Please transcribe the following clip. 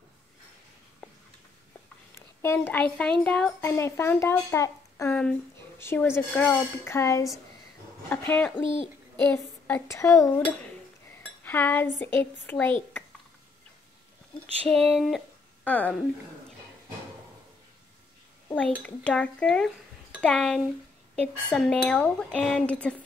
And I found out that she was a girl because apparently if a toad has its like chin like darker, then it's a male and it's a